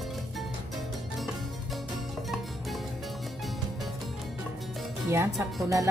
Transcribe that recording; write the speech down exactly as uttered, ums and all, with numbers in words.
Yan, sakto na lang.